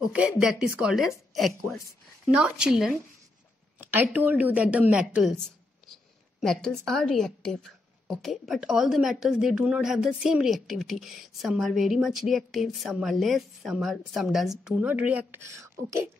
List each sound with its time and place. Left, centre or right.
0.0 s speech: centre
1.3 s a woman's voice: centre
2.3 s speech: centre
3.7 s a woman's voice: right
6.4 s a woman's voice: centre
14.8 s a woman's voice: centre